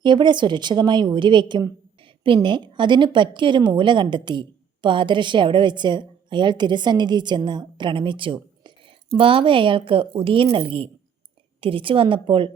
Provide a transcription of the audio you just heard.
എവിടെ സുരക്ഷിതമായി ഊരിവെക്കും? പിന്നെ അതിനു പറ്റിയൊരു മൂല കണ്ടെത്തി. പാദരക്ഷ അവിടെ വെച്ച് അയാൾ തിരുസന്നിധി ചെന്ന് പ്രണമിച്ചു. ബാബ അയാൾക്ക് ഉദിയും നൽകി. തിരിച്ചു വന്നപ്പോൾ